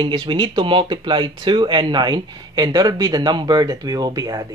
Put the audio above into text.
Is we need to multiply 2 and 9, and that will be the number that we will be adding.